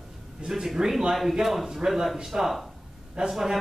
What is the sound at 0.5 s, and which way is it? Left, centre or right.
Speech, centre.